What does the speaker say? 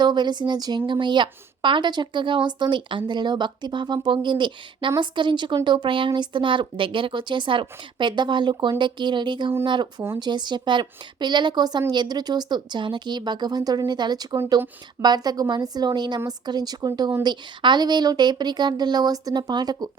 వెలిసిన జంగమయ్య పాట చక్కగా వస్తుంది. అందరిలో భక్తిభావం పొంగింది. నమస్కరించుకుంటూ ప్రయాణిస్తున్నారు. దగ్గరకు వచ్చేశారు. పెద్దవాళ్ళు కొండెక్కి రెడీగా ఉన్నారు. ఫోన్ చేసి చెప్పారు. పిల్లల కోసం ఎదురు చూస్తూ జానకి భగవంతుడిని తలుచుకుంటూ భర్తకు మనసులోని నమస్కరించుకుంటూ ఉంది. అలివేలు టేప్ రికార్డుల్లో వస్తున్న పాటకు.